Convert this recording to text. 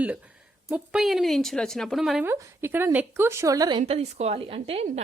38 ఇంచులు వచ్చినప్పుడు మనము ఇక్కడ నెక్ షోల్డర్ ఎంత తీసుకోవాలి అంటే